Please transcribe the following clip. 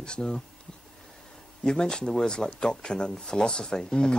No. You've mentioned the words like doctrine and philosophy a